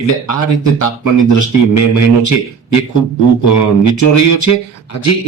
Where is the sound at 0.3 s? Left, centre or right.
Left.